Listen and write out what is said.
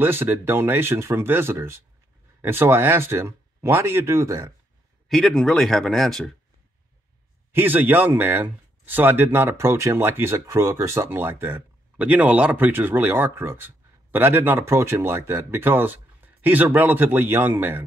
Solicited donations from visitors. And so I asked him, why do you do that? He didn't really have an answer. He's a young man, so I did not approach him like he's a crook or something like that. But you know, a lot of preachers really are crooks. But I did not approach him like that because he's a relatively young man.